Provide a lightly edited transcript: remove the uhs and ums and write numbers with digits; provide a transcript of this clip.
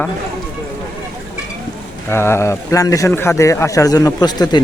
Plantation খাদে আসার জন্য প্রস্তুতি।